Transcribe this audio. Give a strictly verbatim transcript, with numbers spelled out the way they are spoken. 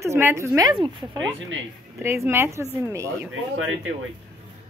Quantos metros mesmo que você falou? Três e meio. Três metros e meio. Três e quarenta e oito.